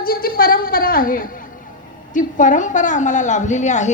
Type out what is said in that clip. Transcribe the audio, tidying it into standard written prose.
जी ती परंपरा आहे, ती परंपरा आम्हाला लाभलेली आहे.